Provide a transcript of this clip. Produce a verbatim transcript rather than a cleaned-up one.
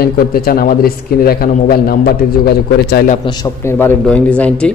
করতে চান, আমাদের স্ক্রিনে দেখানো মোবাইল নাম্বারটি যোগাযোগ করে চাইলে আপনার স্বপ্নের বাড়ির ড্রয়িং ডিজাইনটি।